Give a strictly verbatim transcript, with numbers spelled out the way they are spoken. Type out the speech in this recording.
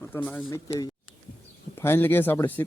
તો ના મૂકી. ફાઇનલ કેસ આપણે.